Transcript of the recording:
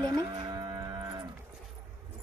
लेने।